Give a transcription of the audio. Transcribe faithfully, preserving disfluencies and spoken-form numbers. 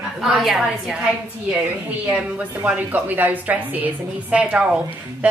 My Oh, yeah, yeah. stylist who came to you, he um, was the one who got me those dresses, and he said, oh,